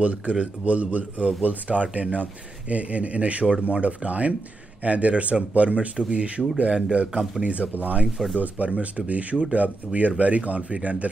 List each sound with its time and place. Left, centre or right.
0.0 s a man's voice: right
7.6 s speech: left
8.4 s speech: right